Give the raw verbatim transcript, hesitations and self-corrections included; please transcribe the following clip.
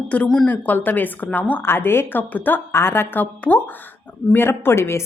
తురుమును కొలత వేసుకున్నాము, అదే కప్పుతో అరకప్పు మిరప్పొడి వేసుకున్నాము.